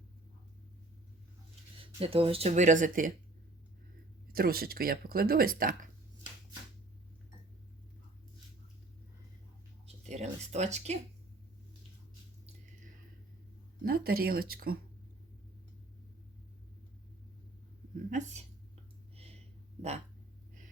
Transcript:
Для того, щоб виразити петрушечку, я покладу ось так. 4 листочки на тарілочку. Ось. Да.